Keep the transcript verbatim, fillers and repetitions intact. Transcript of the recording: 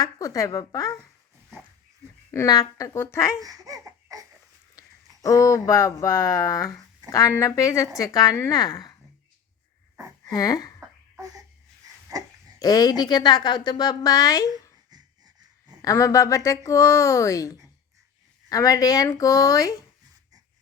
নাক কোথায় বাবা? নাকটা কোথায়? ও বাবা, কান্না পেয়ে যাচ্ছে, কান্না। হ্যাঁ, এইদিকে তাকাও তো বাবাই, আমার বাবাটা কই? আমার রেয়ান কই?